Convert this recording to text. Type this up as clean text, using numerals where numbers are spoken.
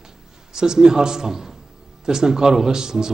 Սենց մի հարց տամ։ Տեսնեմ կարող ես ինձ։